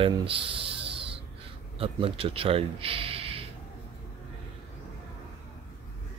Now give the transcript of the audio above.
Lens at nagcha-charge.